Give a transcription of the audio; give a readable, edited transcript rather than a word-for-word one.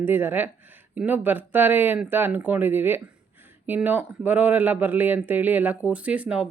ಬಂದಿದ್ದಾರೆ, ಇನ್ನೂ ಬರ್ತಾರೆ ಅಂತ ಅಂದ್ಕೊಂಡಿದ್ದೀವಿ. ಇನ್ನು ಬರೋರೆಲ್ಲ ಬರಲಿ ಅಂತೇಳಿ ಎಲ್ಲ ಕೂರಿಸಿ ನಾವು.